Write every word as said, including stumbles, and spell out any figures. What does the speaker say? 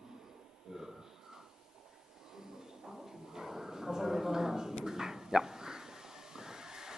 Ja.